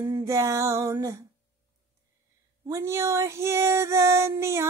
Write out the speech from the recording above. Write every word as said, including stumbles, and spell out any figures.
Down. When you're here, the neon.